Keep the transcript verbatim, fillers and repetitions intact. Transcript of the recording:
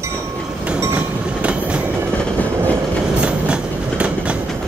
(no speech)